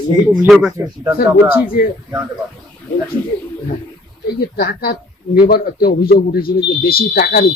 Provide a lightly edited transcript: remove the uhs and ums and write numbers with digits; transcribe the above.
অভিযোগ আছে। স্যার, বলছি যে জানাতে পারবো। বলছি যে হ্যাঁ, এই যে টাকা নেবার একটা অভিযোগ উঠেছিল যে বেশি টাকা নিচ্ছে।